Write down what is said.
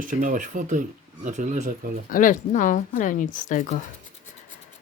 Jeszcze miałaś fotel, znaczy leżak, ale... Ale no, ale nic z tego.